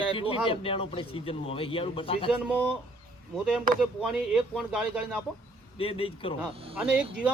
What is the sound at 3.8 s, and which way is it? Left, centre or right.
Speech, centre.